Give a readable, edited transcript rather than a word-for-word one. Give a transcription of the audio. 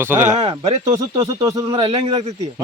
ಬರೀ ತೋಸು ತೋಸು ತೋಸೋದು ಅಂದ್ರೆ ಅಲ್ಲಿ ಹೆಂಗ್ ಇದಾಗ್ತೈತಿ.